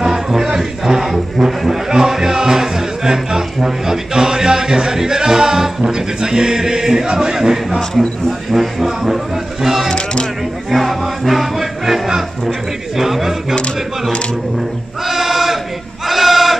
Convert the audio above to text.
La città, la gloria è sperta, la vittoria che ci arriverà, e bersagliere la voglia ferma, siamo, andiamo in fretta, e primi siamo sul campo del valore. Armi, allarmi!